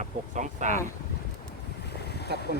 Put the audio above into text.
623 ครับผม